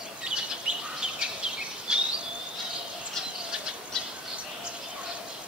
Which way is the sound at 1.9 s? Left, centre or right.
Centre.